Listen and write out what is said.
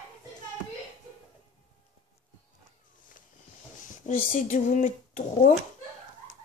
J'essaie de vous mettre droit.